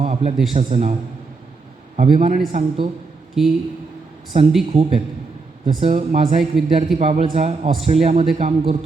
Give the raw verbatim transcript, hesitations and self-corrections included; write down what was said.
आपल्या देशाचं नाव. अभिमानाने सांगतो की संधी खूप आहेत. जसं माझा एक विद्यार्थी पाबळचा ऑस्ट्रेलियामध्ये काम करतो.